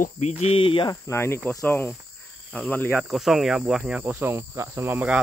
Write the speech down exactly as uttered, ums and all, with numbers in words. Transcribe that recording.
biji ya. Nah, ini kosong. Teman-teman lihat kosong ya, buahnya kosong, nggak semua merata.